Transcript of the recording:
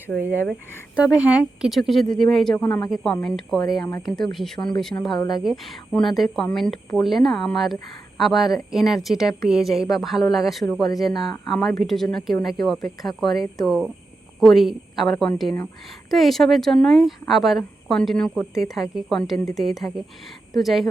হয়ে যাবে। তবে হ্যাঁ, কিছু কিছু দিদিভাই যখন আমাকে কমেন্ট করে আমার কিন্তু ভীষণ ভীষণ ভালো লাগে। ওনাদের কমেন্ট পড়লে না আমার আবার এনার্জিটা পেয়ে যাই বা ভালো লাগা শুরু করে যে না, আমার ভিডিওর জন্য কেউ না কেউ অপেক্ষা করে, তো করি আবার কন্টিনিউ। তো এইসবের জন্যই আবার কন্টিনিউ করতেই থাকি, কন্টেন্ট দিতেই থাকি। তো যাই হোক।